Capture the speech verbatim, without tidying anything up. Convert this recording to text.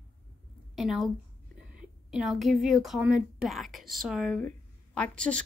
And I'll and I'll give you a comment back. So like, subscribe.